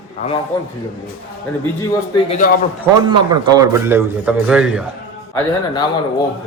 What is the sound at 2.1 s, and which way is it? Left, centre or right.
Speech, left.